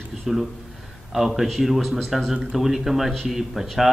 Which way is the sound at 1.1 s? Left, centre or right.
Centre.